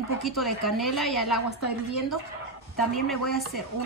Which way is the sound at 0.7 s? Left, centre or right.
Centre.